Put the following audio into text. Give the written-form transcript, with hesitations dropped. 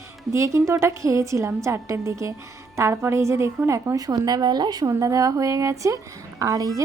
দিয়ে কিন্তু ওটা খেয়েছিলাম 4টের দিকে। তারপরে এই যে দেখুন এখন সন্ধ্যাবেলা, সন্ধ্যা দেওয়া হয়ে গেছে। আর এই যে।